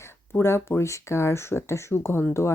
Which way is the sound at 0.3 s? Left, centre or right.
Left.